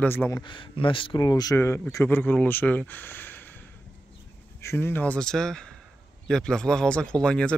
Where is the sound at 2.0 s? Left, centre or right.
Left.